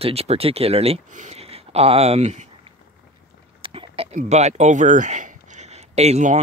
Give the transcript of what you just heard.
Particularly, but over a long